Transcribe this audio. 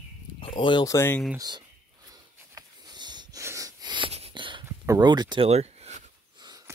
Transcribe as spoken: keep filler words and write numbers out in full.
Oil things. A rototiller.